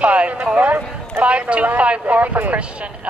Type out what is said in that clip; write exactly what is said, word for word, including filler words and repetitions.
Five four, five two five four for Christian.